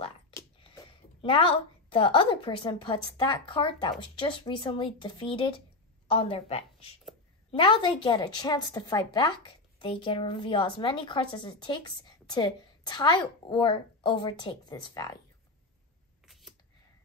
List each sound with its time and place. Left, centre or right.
0.6 s a woman's voice: left